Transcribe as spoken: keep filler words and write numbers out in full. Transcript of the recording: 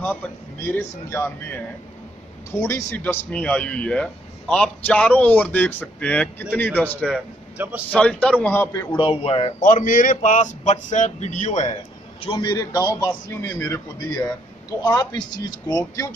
तक मेरे संज्ञान में है, थोड़ी सी डस्ट नहीं आई हुई है। आप चारों ओर देख सकते हैं कितनी डस्ट है, सल्टर वहां पे उड़ा हुआ है और मेरे पास व्हाट्सएप वीडियो है जो मेरे गांव वासियों ने मेरे को दी है। तो आप इस चीज को क्यों?